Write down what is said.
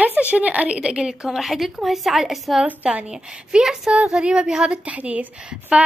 هسه شنو أريد أقول لكم؟ راح أقول لكم هسه على الأسرار الثانية. في أسرار غريبة بهذا التحديث.